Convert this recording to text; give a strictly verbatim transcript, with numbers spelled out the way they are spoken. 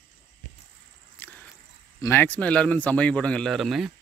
Maximum எல்லாருமே இந்த சம்பங்கி போட்டவங்க எல்லாருமே.